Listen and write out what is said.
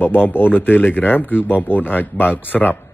បើបងប្អូននៅ Telegram គឺបងប្អូនអាចបើកស្រាប់។